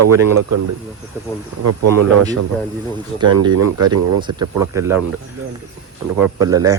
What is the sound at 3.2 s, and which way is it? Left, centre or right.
Speech, right.